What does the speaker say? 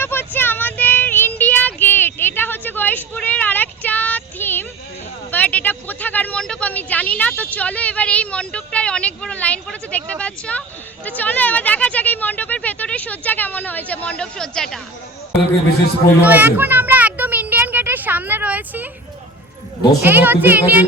হচ্ছে আমাদের India gate. এটা হচ্ছে গয়েশপুরের আরেকটা থিম, বাট এটা কোথাকার মণ্ডপ আমি জানি না। তো চলো এবার এই মণ্ডপটায় অনেক বড় লাইন পড়েছে দেখতে পাচ্ছ। তো চলো এবার দেখা যাক এই মণ্ডপের ভেতরে সজ্জা কেমন হয়েছে, মণ্ডপ সজ্জাটা। বিশেষ প্রয়োজন আছে। তো এখন আমরা একদম ইন্ডিয়ান গেটের সামনে রয়েছি। এই হচ্ছে ইন্ডিয়ান।